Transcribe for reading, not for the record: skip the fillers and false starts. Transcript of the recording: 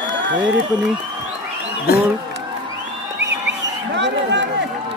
फेरि पनि गोल।